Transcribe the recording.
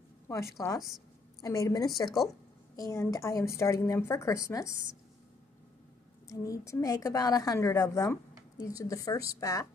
Washcloths. I made them in a circle, and I am starting them for Christmas. I need to make about 100 of them. These are the first batch.